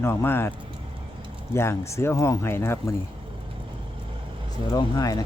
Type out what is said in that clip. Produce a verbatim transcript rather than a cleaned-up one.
น้องมา ย่างเสือห้องไห้นะครับมื้อนี้ เสือร้องไห้นะ